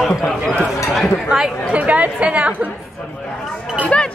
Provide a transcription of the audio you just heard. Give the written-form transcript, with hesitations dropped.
Mike, you got a 10 ounce. You got